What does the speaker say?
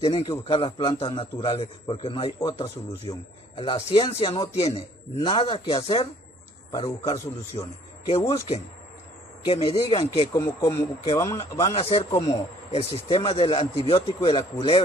Tienen que buscar las plantas naturales porque no hay otra solución. La ciencia no tiene nada que hacer para buscar soluciones. Que busquen, que me digan que que van a hacer como el sistema del antibiótico de la culebra.